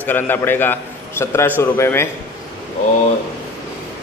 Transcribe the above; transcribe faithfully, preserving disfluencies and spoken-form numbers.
करंदा पड़ेगा सत्रह सौ रुपये में। और।